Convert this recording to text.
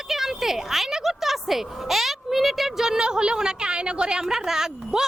আনতে আয়নাঘর তো আছে, 1 মিনিটের জন্য হলে ওনাকে আয়নাঘরে আমরা রাখবো।